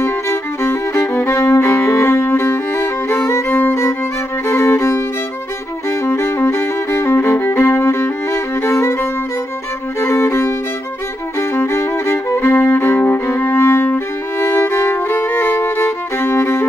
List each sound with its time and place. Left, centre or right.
0.0 s music: left
6.0 s music: left
10.0 s violin: left
11.5 s music: left